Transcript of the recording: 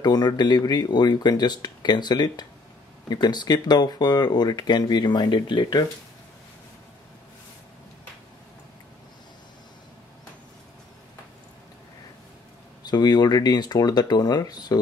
Toner delivery, or you can just cancel it. You can skip the offer, or it can be reminded later. So we already installed the toner, so